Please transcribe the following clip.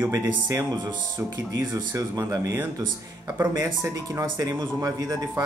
Obedecemos o que diz os seus mandamentos, a promessa é de que nós teremos uma vida de fato.